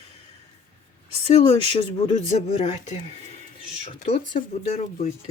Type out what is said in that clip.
Силою щось будуть забирати. Хто це буде робити?